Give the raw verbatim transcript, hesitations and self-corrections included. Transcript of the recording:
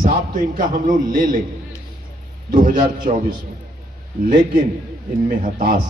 हिसाब तो इनका हम लोग ले लेंगे दो हज़ार चौबीस में, लेकिन इनमें हताश।